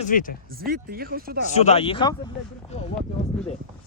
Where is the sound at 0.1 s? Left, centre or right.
Left.